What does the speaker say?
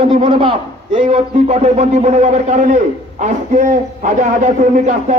মনোভাব, এই অতি কঠোরপন্থী মনোভাবের কারণে আজকে হাজার হাজার শ্রমিক রাস্তায়।